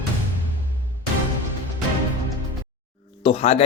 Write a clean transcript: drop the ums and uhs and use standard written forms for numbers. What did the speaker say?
તો હા.